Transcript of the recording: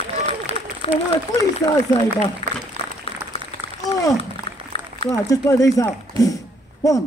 All right, please, Sightsaber. Oh, right, just blow these out. 1,